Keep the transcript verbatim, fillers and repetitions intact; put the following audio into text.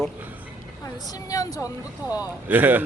한 십 년 전부터. 예.